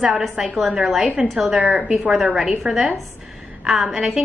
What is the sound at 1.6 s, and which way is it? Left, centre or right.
Speech, right.